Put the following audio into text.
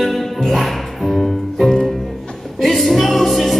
Black. His nose is